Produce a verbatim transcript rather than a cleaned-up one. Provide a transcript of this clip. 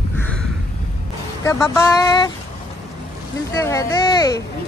तो bye bye, मिलते हैं दे।